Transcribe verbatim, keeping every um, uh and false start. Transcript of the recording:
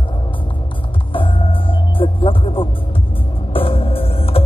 ปลดล็อกระบบ